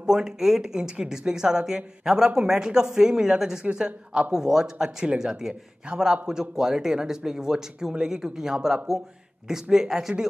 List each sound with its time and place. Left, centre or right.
0.0 s speech: centre